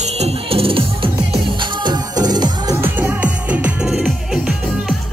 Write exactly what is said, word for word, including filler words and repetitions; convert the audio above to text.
(no speech)